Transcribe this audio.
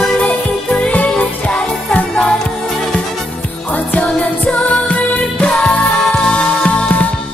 몰래 이끌리는 짜릿한 마음 어쩌면 좋을까.